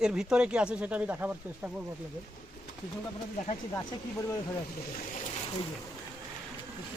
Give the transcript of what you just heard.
এর ভিতরে কি আছে সেটা আমি দেখাবার চেষ্টা করবো আপনাদের। সেই সঙ্গে আপনাদের দেখাচ্ছি গাছে কী পরিমাণে ধরে আছে দেখুন। এই যে।